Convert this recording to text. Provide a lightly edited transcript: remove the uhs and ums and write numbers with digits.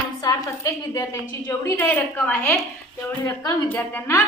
अनुसार प्रत्येक विद्यार्थ्यांची जेवढी काही रक्कम आहे तेवढी रक्कम विद्यार्थ्यांना.